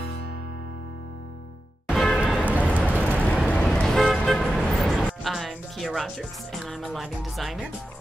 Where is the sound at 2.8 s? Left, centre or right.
Left.